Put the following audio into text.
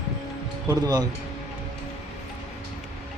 Khurd Bagh.